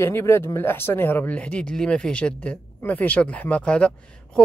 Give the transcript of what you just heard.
يعني بنادم من الأحسن يهرب للحديد اللي ما فيهش هاد الحماق هذا.